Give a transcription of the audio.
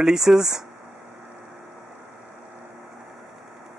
Releases.